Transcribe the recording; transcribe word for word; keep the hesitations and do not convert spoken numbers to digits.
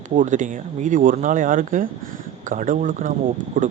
கொடுத்துட்டீங்க. மீதி ஒரு நாள் யாருக்கு? கடவுளுக்கு நாம் ஒப்பு கொடுக்கணும்.